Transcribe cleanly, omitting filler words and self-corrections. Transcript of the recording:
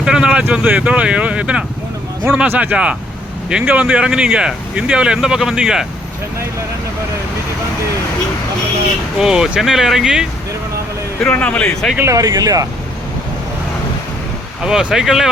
எத்தனை நாளாச்சு வந்து? எத்தனை? 3 மாதம் ஆச்சா? எங்கே வந்து இறங்குனீங்க? இந்தியாவில் எந்த பக்கம் வந்தீங்க? ஓ, சென்னையில் இறங்கி திருவண்ணாமலை. சைக்கிளில் வரீங்க இல்லையா? அப்போ சைக்கிள்லேயே.